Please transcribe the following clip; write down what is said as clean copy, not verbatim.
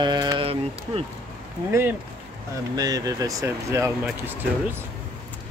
Ne meyve ve sebze almak istiyoruz?